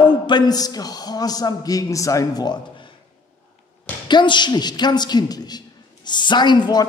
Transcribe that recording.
Glaubensgehorsam gegen sein Wort. Ganz schlicht, ganz kindlich. Sein Wort.